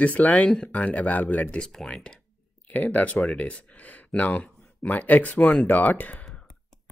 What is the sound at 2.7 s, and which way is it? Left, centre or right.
Speech, left.